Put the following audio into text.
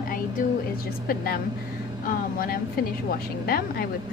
I do is just put them, when I'm finished washing them, I would put